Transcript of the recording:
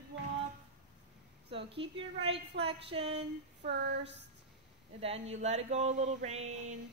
Walk. So keep your right flexion first, and then you let it go a little rein.